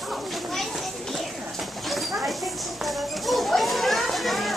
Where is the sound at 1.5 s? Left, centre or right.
Centre.